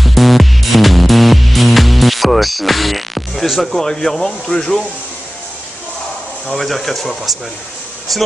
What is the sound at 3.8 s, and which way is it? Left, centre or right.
Speech, centre.